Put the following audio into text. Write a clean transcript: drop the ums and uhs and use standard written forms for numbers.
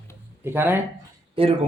এখানে এরকম।